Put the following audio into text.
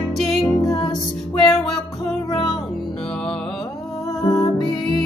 Us, where will Corona be?